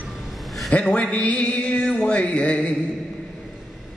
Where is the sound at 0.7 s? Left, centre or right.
Left.